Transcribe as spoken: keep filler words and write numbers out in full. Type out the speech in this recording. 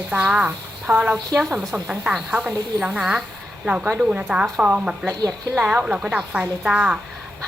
จ้า พอเราเคี่ยวส่วนผสมต่างๆ เข้ากันได้ดีแล้วนะ เราก็ดูนะจ๊ะฟองแบบละเอียดขึ้นแล้ว เราก็ดับไฟเลยจ้า